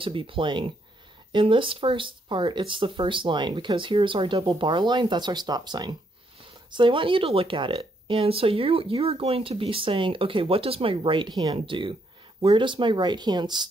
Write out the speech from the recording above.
To be playing. In this first part, it's the first line because here's our double bar line, that's our stop sign. So they want you to look at it. And so you are going to be saying, okay, what does my right hand do? Where does my right hand